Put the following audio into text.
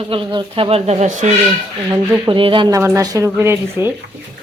সকল খাবার দাবার সেরে এখন দুপুরে রান্না বান্না শুরু করে দিছে।